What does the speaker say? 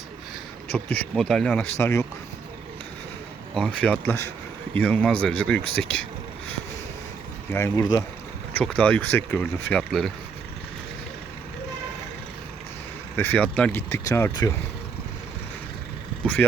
Çok düşük modelli araçlar yok. Ama fiyatlar inanılmaz derecede yüksek. Yani burada çok daha yüksek gördüm fiyatları. Ve fiyatlar gittikçe artıyor. Bu fiyat